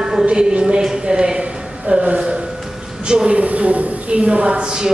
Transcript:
Poter immettere gioventù, innovazione.